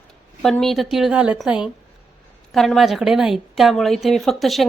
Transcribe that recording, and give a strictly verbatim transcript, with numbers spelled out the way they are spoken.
पण मी इथं तीळ घालत नाही, कारण माझ्याकडे नाहीत, त्यामुळे इथे मी फक्त शेंग.